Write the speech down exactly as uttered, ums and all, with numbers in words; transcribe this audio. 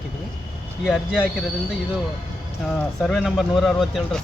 ಹಾಕಿದ್ವಿ. ಈ ಅರ್ಜಿ ಹಾಕಿರೋದ್ರಿಂದ ಇದು ಆ, ಸರ್ವೆ ನಂಬರ್ ನೂರ ಅರವತ್ತೇಳರ.